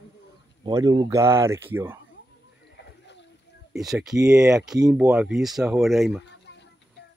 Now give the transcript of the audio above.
Olha o lugar aqui, ó. Isso aqui é aqui em Boa Vista, Roraima.